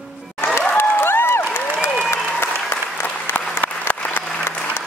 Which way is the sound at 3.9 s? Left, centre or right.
Left.